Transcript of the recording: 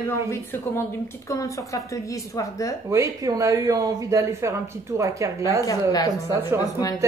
Eu envie de se commander une petite commande sur Craftelier, histoire de. Oui, puis on a eu envie d'aller faire un petit tour à Kerglaz, comme ça, sur un coup de